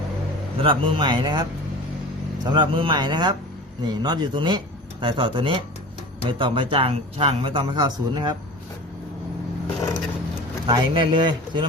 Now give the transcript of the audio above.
สำหรับมือใหม่นะครับ สำหรับมือใหม่นะครับ นี่น็อตอยู่ตรงนี้ใส่สอดตัวนี้ ไม่ต้องไปจ้างช่างไม่ต้องไปเข้าศูนย์นะครับ ใส่ได้เลยซื้อ